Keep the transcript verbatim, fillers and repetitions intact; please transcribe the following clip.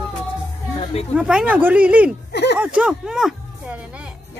Ngapain nganggo lilin? Ojo, moh. Jarene.